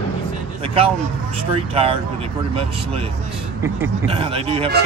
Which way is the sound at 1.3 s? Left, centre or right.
Centre.